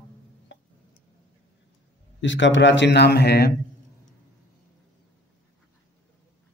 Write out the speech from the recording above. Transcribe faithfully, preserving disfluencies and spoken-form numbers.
इसका प्राचीन नाम है।